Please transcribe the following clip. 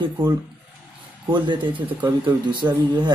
खोल देते थे तो कभी कभी दूसरा भी जो है।